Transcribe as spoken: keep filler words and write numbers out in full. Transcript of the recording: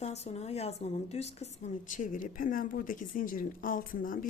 Daha sonra yazmamın düz kısmını çevirip hemen buradaki zincirin altından bir